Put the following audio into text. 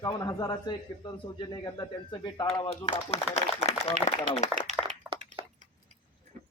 51,000चं एक कीर्तन सौजन्य घेतलं, त्यांचं बी टाळा वाजवून आपण सर्व स्वागत करावं.